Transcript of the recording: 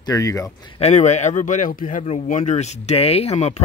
There you go. Anyway, everybody, I hope you're having a wondrous day. I'm going to